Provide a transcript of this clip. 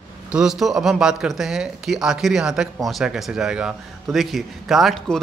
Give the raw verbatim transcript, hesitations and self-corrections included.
तो दोस्तों अब हम बात करते हैं कि आखिर यहाँ तक पहुँचा कैसे जाएगा। तो देखिए, काठगोदाम।